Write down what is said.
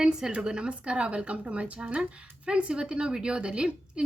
Friends, ಎಲ್ರಿಗೂ ನಮಸ್ಕಾರ. Welcome to my channel, friends. ಇವತ್ತಿನ ವಿಡಿಯೋದಲ್ಲಿ